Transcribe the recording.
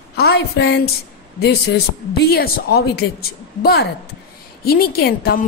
Hi friends, this is BS Hobby Bharat. இன்னைக்கு என் தம்பி.